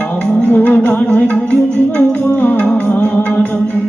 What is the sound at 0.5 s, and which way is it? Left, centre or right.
Music, left.